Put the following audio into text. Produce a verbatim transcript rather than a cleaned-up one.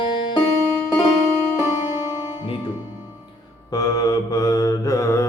Neat. ప ప the.